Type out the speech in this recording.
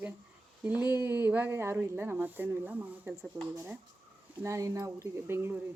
ಇಲ್ಲಿ ಇವಾಗ ಯಾರೂ ಇಲ್ಲ, ನಮ್ಮ ಅತ್ತೆನೂ ಇಲ್ಲ, ಮಾವ ಕೆಲ್ಸಕ್ಕೆ ಹೋಗಿದ್ದಾರೆ. ನಾನು ಇನ್ನು ಊರಿಗೆ ಬೆಂಗಳೂರಿಗೆ.